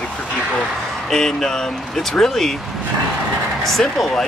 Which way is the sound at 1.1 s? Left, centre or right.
Centre.